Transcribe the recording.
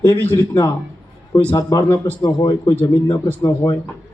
એવી જ રીતના કોઈ સાતબારના પ્રશ્નો હોય, કોઈ જમીનના પ્રશ્નો હોય.